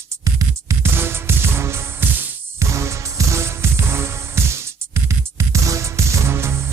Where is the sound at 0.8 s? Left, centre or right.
Right.